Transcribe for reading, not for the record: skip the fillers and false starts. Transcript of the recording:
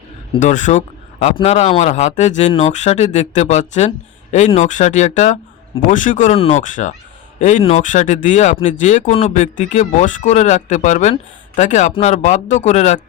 দর্শক, আপনারা আমার হাতে যে নকশাটি দেখতে পাচ্ছেন, এই নকশাটি একটা বশীকরণ নকশা। এই নকশাটি দিয়ে আপনি যে কোনো ব্যক্তিকে বশ করে রাখতে পারবেন, তাকে আপনার বাধ্য করে রাখতে।